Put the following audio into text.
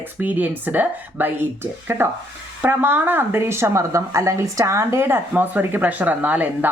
Experienced by it കേട്ടോ. പ്രമാണ അന്തരീക്ഷ മർദ്ദം അല്ലെങ്കിൽ standard atmospheric pressure എന്നാൽ എന്താ?